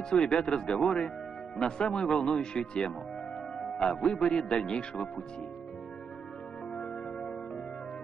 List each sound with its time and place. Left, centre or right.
0.1 s speech: left
3.5 s music: centre
4.0 s speech: left
6.7 s music: left